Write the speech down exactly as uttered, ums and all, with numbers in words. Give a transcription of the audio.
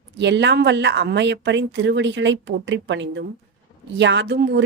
எல்லாம் வல்ல அம்மையப்பரின் திருவடிகளைப் போற்றிப் பணிந்தும், யாதும் ஊரே.